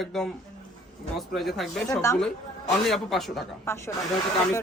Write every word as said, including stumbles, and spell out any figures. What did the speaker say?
একদম লস প্রাইসে থাকবে সবগুলোই। অনলি আপু পাঁচশো টাকা। পাঁচশো টাকা। এটা হচ্ছে কামিজ।